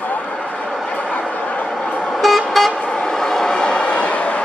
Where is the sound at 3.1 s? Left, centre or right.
Centre; by 4.3 s left.